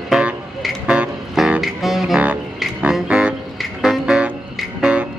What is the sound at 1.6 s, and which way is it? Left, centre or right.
Music, centre.